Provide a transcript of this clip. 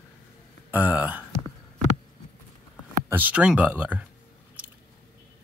A Stringbutler.